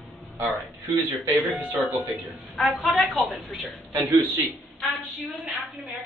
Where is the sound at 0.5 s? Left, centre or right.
Right.